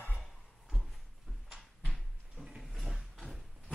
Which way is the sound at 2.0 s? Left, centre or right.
Centre.